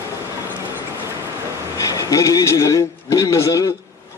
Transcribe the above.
Ve niceleri bir mezarı.